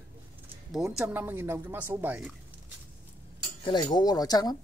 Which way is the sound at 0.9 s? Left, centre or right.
Centre.